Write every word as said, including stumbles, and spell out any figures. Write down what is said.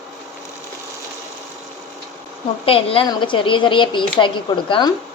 മുട്ടയെല്ലാം നമുക്ക് ചെറിയ ചെറിയ പീസാക്കി കൊടുക്കാം.